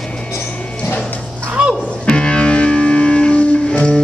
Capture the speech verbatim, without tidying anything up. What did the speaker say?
Ow!